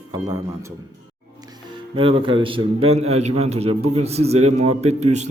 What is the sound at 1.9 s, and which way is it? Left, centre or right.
A man's voice, right.